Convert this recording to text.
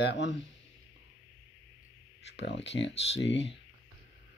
That one, which you probably can't see.